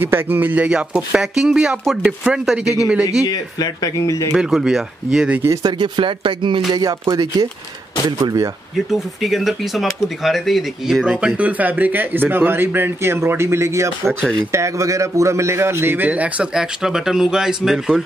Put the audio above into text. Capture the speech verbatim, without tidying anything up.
की पैकिंग मिल जाएगी आपको। पैकिंग भी आपको डिफरेंट तरीके की मिलेगी। ये फ्लैट पैकिंग मिल जाएगी। बिल्कुल भैया, ये देखिए इस तरह की फ्लैट पैकिंग मिल जाएगी आपको। देखिए बिल्कुल भैया, ये टू फिफ्टी के अंदर पीस हम आपको दिखा रहे थे। ये देखिए, ये broken twill fabric है, इसमें हमारी ब्रांड की एम्ब्रॉयडरी मिलेगी आपको। अच्छा जी। टैग वगैरह पूरा मिलेगा, level extra button होगा इसमें। बिल्कुल।